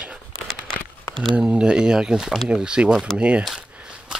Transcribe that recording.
And yeah, I think I can see one from here.